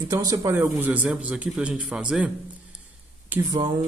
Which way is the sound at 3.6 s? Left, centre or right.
Right.